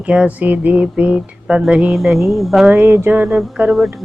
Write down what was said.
क्या सीधी पीठ पर नहीं नहीं बाएं जानब करवट।